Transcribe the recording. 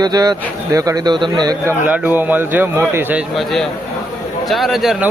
છે. દેખાડી દઉં તમને, એકદમ લાડવો માલ છે, મોટી સાઈઝમાં છે. 4009.